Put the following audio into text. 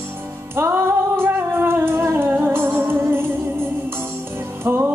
All right, right, right. Oh.